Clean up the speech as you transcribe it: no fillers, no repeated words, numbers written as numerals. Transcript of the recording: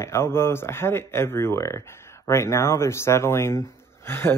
elbows. I had it everywhere. Right now they're settling.